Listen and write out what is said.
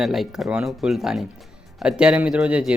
Like કરવાનું ભૂલતા નહીં. અત્યારે મિત્રો જે